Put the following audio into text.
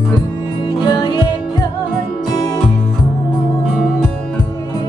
그녀의 편지 속에.